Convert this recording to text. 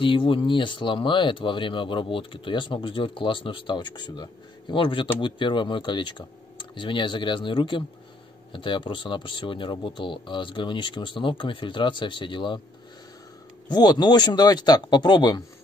Его не сломает во время обработки, то я смогу сделать классную вставочку сюда. И может быть это будет первое мое колечко. Извиняюсь за грязные руки. Это я просто-напросто сегодня работал с гальваническими установками, фильтрация, все дела. Вот, ну в общем, давайте так, попробуем.